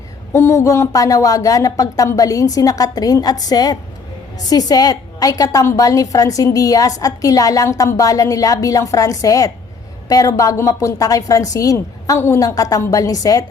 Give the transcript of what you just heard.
Umugong ang panawagan na pagtambalin sina Kathryn at Seth. Si Seth ay katambal ni Francine Diaz at kilala ang tambalan nila bilang FranSeth. Pero bago mapunta kay Francine, ang unang katambal ni Seth.